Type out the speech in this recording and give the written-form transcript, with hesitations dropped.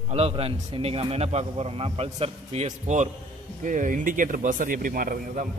Hello friends, இன்றைக்கி நம்ம என்ன பார்க்க போகிறோம்னா பல்சர் BS4க்கு இண்டிகேட்டர் பஸ்ஸர் எப்படி மாட்டுறதுங்கிறது தான்.